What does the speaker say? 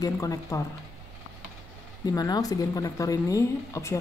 Connector. Di mana oksigen konektor ini opsional.